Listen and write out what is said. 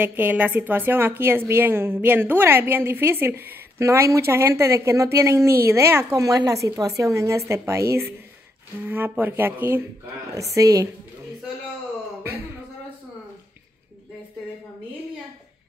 De que la situación aquí es bien, bien dura, es bien difícil. No hay mucha gente de que no tienen ni idea cómo es la situación en este país. Ajá, porque aquí, sí. Y solo, bueno, nosotros de familia.